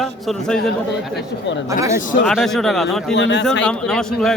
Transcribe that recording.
ছোট সাইজের 2800 টাকা। তোমার টিনের নিচেও নামা শুরু হয়ে।